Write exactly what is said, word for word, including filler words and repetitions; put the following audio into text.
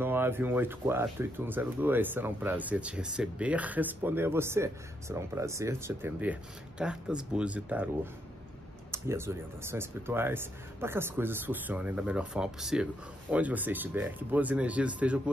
Nove um oito quatro oito um zero dois. Será um prazer te receber, responder a você. Será um prazer te atender. Cartas, Búzios e Tarô e as orientações espirituais para que as coisas funcionem da melhor forma possível. Onde você estiver, que boas energias estejam com